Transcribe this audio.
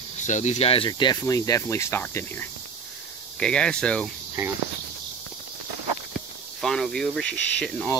So these guys are definitely, definitely stocked in here. Okay, guys, so hang on. Final view of her. She's shitting all